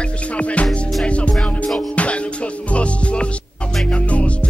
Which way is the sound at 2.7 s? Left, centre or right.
Left.